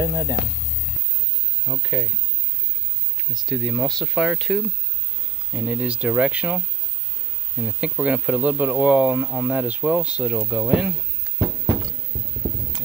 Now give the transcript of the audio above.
Tighten that down. Okay, let's do the emulsifier tube, and it is directional. And I think we're going to put a little bit of oil on that as well, so it'll go in.